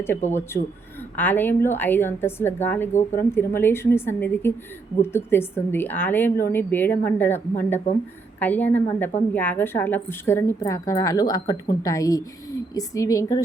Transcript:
చెప్పవచ్చు. ఆలయంలో 5 అంతస్తుల గాలి గోపురం తిరుమలేశుని సన్నిధికి గుర్తుకు తెస్తుంది. ఆలయంలోని బేడ మండపం, కళ్యాణ మండపం, యాగశాల, పుష్కరిణి ప్రాకారాలు ఆకట్టుకుంటాయి. శ్రీ వెంకటేశ్వర.